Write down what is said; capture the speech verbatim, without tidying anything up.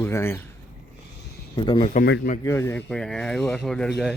અહીંયા. તો તમે કમેન્ટમાં કહો છે, કોઈ અહીંયા આવ્યા છો દરગાહે.